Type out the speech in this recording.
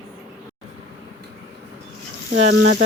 রান্নাটা।